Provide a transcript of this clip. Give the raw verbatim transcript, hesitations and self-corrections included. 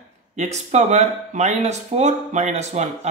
X power minus four minus one.